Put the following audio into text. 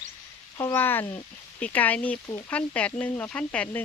เพราะว่าปีกายนี่ปลูกพันธุ์81แล้วพันธุ์81